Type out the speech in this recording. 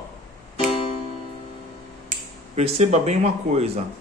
Perceba bem uma coisa.